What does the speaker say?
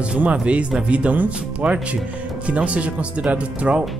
Uma vez na vida um suporte que não seja considerado troll.